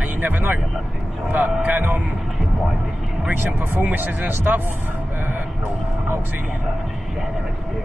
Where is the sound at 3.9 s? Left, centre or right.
Right.